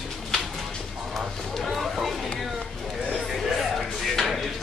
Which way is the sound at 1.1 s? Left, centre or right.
Centre.